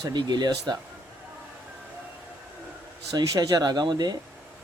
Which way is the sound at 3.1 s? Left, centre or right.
Right.